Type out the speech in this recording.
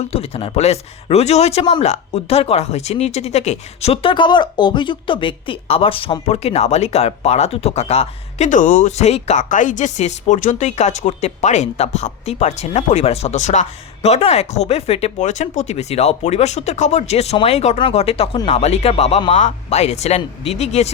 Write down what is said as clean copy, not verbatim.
কুলতলি থানার পুলিশ। রুজু হয়েছে মামলা, উদ্ধার করা হয়েছে নির্যাতিতাকে। সূত্রের খবর, অভিযুক্ত ব্যক্তি আবার সম্পর্কে নাবালিকার পাড়াতুতো কাকা। কিন্তু সেই কাকাই যে শেষ পর্যন্তই কাজ করতে পারেন তা ভাবতেই পারছেন না পরিবারের সদস্যরা। ঘটনায় ক্ষোভে ফেটে পড়েছেন প্রতিবেশীরাও। পরিবার সূত্রের খবর, যে সময়ে এই ঘটনা ঘটে তখন নাবালিকার বাবা মা বাইরে ছিলেন, দিদি গিয়েছিলেন।